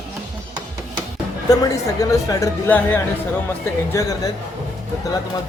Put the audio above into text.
तर म्हणजे सगळ्यांना स्टार्टर दिला आहे आणि सर्व मस्त एन्जॉय करतायत. तर त्याला तुम्हाला.